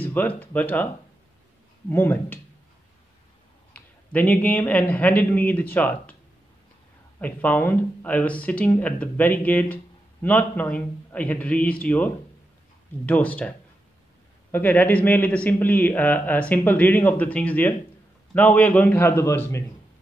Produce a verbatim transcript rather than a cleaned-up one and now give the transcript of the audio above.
Worth but a moment. Then you came and handed me the chart. I found I was sitting at the very gate, not knowing I had reached your doorstep. Okay, that is merely the simply uh, uh, simple reading of the things there. Now we are going to have the words meaning.